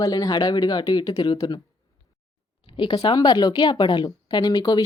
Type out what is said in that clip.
వాళ్ళని హడావిడిగా అటు ఇటు తిరుగుతున్నాం. ఇక సాంబార్లోకి అప్పడాలు. కానీ మీకు.